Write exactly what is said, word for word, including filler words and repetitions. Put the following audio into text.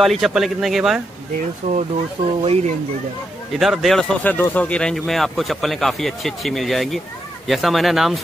वाली चप्पलें कितने के भाई? डेढ़ सौ दो सौ वही रेंज है इधर। इधर डेढ़ सौ से दो सौ की रेंज में आपको चप्पलें काफ़ी अच्छी अच्छी मिल जाएंगी। जैसा मैंने नाम।